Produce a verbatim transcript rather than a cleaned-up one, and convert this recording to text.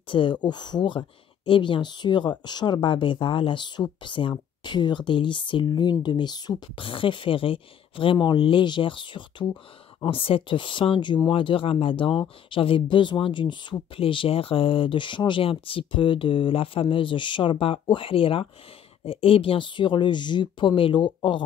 Au four. Et bien sûr, شوربة بيضاء, la soupe, c'est un pur délice, c'est l'une de mes soupes préférées, vraiment légère, surtout en cette fin du mois de Ramadan. J'avais besoin d'une soupe légère, euh, de changer un petit peu de la fameuse شوربة ou حريرة et bien sûr le jus pomelo orange.